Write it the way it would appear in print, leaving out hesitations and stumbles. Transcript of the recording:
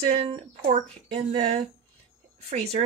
Pork in the freezer.